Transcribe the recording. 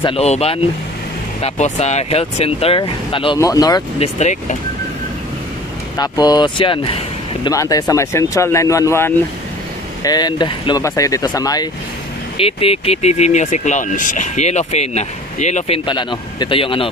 Sa looban. Tapos sa Health Center, Talomo North District. Tapos yan, dumaan tayo sa may Central 911 and lumabas tayo dito sa may ETKTV Music Lounge. Yellowfin. Yellowfin pala, no. Dito yung ano,